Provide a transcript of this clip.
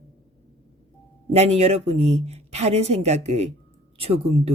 나는 여러분이 다른 생각을 조금도